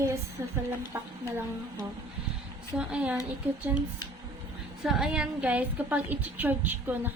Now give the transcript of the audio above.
Sasalampak na lang ako. So, ayan, i-change. So, ayan guys, kapag i-charge ko na.